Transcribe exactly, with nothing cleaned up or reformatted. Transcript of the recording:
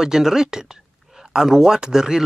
Generated and what the real.